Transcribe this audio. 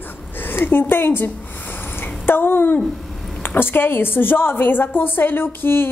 Entende? Então, acho que é isso. Jovens, aconselho que